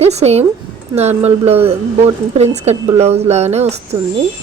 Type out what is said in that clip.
Same normal blouse, boat prince cut blouse లాగానే వస్తుంది.